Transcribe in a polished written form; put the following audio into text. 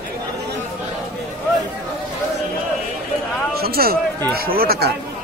শুনছো? 16 টাকা।